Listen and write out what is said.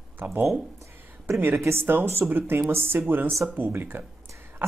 Tá bom? Primeira questão sobre o tema segurança pública. A